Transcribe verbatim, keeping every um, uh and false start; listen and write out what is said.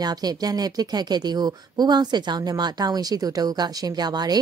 များဖြင့် ပြန်လည်ပစ်ခတ်ခဲ့သည်ဟု ပူးပေါင်းစစ်ကြောင်းနှင့်မှ တာဝန်ရှိသူတအုပ်က ရှင်းပြပါသည်။